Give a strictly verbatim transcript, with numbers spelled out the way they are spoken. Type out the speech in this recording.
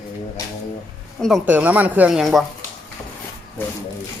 มันต้องเติมน้ำมันเครื่องหยังบ่ เติมเลย